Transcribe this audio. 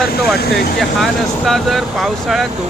सारखं वाटतंय की हा रस्ता जर पावसाळ्यात.